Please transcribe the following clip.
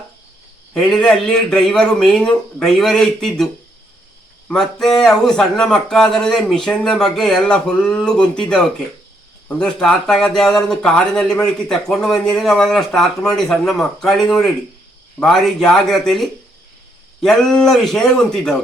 ಹೇಳಿದರೆ ಅಲ್ಲಿ ಡ್ರೈವರು ಮೇಯ್ನು ಡ್ರೈವರೇ ಇತ್ತಿದ್ದು. ಮತ್ತು ಅವು ಸಣ್ಣ ಮಕ್ಕಳಾದರೆ ಮಿಷನ್ನ ಬಗ್ಗೆ ಎಲ್ಲ ಫುಲ್ಲು ಗೊತ್ತಿದ್ದವಕ್ಕೆ. ಒಂದು ಸ್ಟಾರ್ಟ್ ಆಗದೆ ಯಾವ್ದಾದ್ರು ಒಂದು ಕಾರಿನಲ್ಲಿ ಮಡಿಕೆ ತಕ್ಕೊಂಡು ಬಂದಿದ್ರೆ ಅವರ ಸ್ಟಾರ್ಟ್ ಮಾಡಿ ಸಣ್ಣ ಮಕ್ಕಳಿ ನೋಡಿಡಿ, ಭಾರಿ ಜಾಗ್ರತೆಯಲ್ಲಿ ಎಲ್ಲ ವಿಷಯ ಗೊತ್ತಿದ್ದವು.